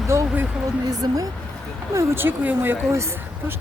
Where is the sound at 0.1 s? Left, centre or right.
Right.